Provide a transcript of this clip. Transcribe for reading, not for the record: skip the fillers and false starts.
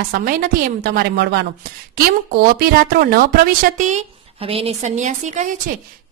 સમય નથી એમ તમારે મળવાનો. કિમ કોપી રાત્રો ન પ્રવિશતી? હવે એને સંન્યાસી કહે છે.